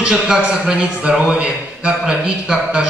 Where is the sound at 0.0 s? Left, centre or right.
Centre.